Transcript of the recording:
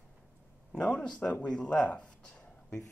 Notice that we